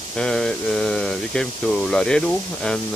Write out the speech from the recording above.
We came to Laredo and